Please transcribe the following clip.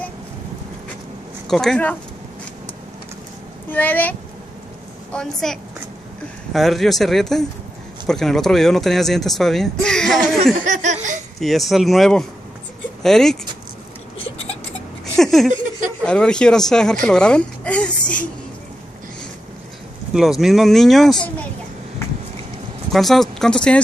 ¿Coque? 4, 9, 11. A ver, yo se ríete. Porque en el otro video no tenías dientes todavía. Y ese es el nuevo. Eric. A ver, Gibran, ¿se va a dejar que lo graben? Sí. Los mismos niños. ¿Cuántos tienes?